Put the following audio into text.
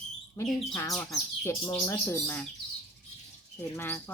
ไม่ได้เช้าอะค่ะ 7 โมงแล้วตื่นมา ตื่นมาก็